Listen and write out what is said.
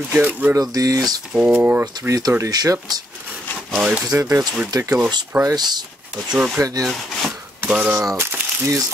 Get rid of these for $3.30 shipped. If you think that's a ridiculous price, that's your opinion. But these